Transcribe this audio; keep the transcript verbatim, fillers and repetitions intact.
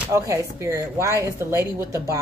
Okay, Spirit, why is the lady with the bottle?